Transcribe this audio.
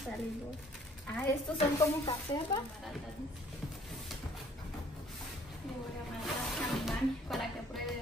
Salimos. Ah, estos son como café, ¿va? Le voy a mandar a mi mami para que pruebe.